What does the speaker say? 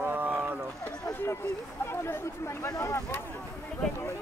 Voilà.